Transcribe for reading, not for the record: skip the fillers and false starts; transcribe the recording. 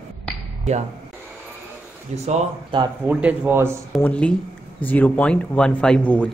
Yeah, you saw that voltage was only 0.15 volt.